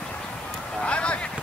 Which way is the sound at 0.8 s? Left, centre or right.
Left.